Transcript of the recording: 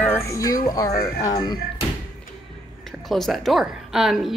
You are, close that door.